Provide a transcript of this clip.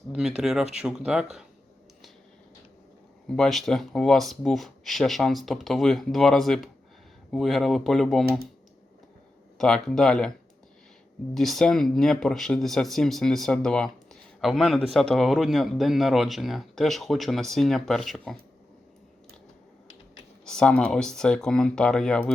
Дмитрій Равчук, так? Бачите, у вас був ще шанс, тобто ви два рази б виграли по-любому. Так, далі. Дісен Дніпр 6772. А в мене 10 грудня день народження. Теж хочу насіння перчику. Саме ось цей коментар я